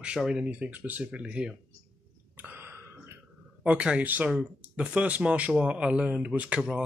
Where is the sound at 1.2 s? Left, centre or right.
Centre.